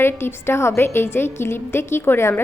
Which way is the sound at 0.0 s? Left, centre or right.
Left.